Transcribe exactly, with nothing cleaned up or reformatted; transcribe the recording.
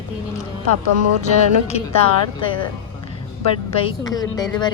ಪಾಪ ಮೂರು ಜನನು ಕಿತ್ತಾಡ್ತಾ ಇದ್ದಾರೆ. But bike delivery.